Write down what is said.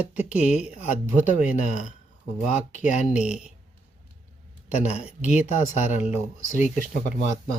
కి అద్భుతమైన వాక్యాన్ని తన గీతాసారంలో శ్రీకృష్ణ పరమాత్మ.